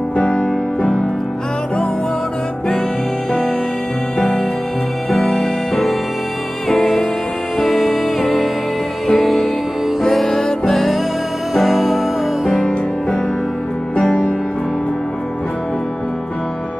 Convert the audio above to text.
I don't wanna be that man.